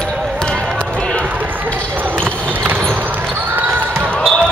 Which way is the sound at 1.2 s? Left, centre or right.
Right.